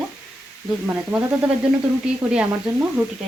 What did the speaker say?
মানে তোমাদের দাদাভাইয়ের জন্য তো রুটি করি, আমার জন্য রুটিটা।